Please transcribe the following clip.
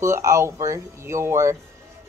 Put over your